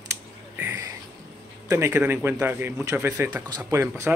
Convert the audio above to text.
Tenéis que tener en cuenta que muchas veces estas cosas pueden pasar.